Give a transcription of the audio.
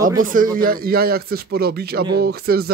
Albo se jaja chcesz porobić, albo chcesz.